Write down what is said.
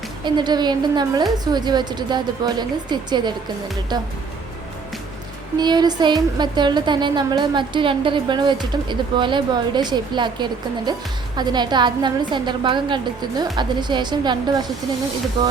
എന്നിട്ട് വീണ്ടും നമ്മൾ സൂചി വെച്ചിട്ട് ഇത് അതുപോലെ ഒന്ന് സ്റ്റിച്ച് ചെയ്തെടുക്കുന്നുണ്ട് കേട്ടോ. ഇനി ഈ ഒരു സെയിം മെത്തേഡിൽ തന്നെ നമ്മൾ മറ്റു രണ്ട് റിബൺ വെച്ചിട്ടും ഇതുപോലെ ബോയുടെ ഷേപ്പിലാക്കി എടുക്കുന്നുണ്ട്. അതിനായിട്ട് ആദ്യം നമ്മൾ സെൻറ്റർ ഭാഗം കണ്ടെത്തുന്നു. അതിനുശേഷം രണ്ട് വശത്തു നിന്നും ഇതുപോലെ.